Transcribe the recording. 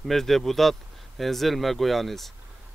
Մեր դեպուտատ Հենզել Մգոյանից։